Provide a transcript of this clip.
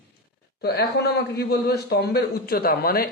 তো এখন আমাকে কি বলতে হবে, স্তম্ভের উচ্চতা মানে